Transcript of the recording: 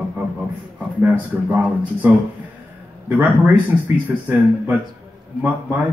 of massacre and violence. And so the reparations piece fits in, but my